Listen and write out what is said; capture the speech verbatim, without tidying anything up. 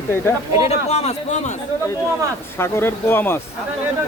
এটা এটা এটা পোয়া মাছ, পোয়া মাছ। সাগরের পোয়া মাছ।